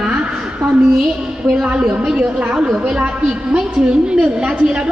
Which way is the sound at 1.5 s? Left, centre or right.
Centre.